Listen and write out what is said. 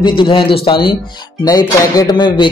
भी दिल है हिंदुस्तानी नए पैकेट में।